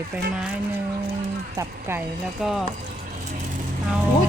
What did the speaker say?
ไปไม้หนึ่งตับไก่แล้วก็ เอา